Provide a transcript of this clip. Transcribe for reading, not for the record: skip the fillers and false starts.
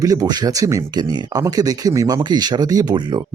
টেবিলে বসে আছে মিমকে নিয়ে। আমাকে দেখে মিম আমাকে ইশারা দিয়ে বলল,